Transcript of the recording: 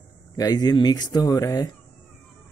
Guys ये mix तो हो रहा है।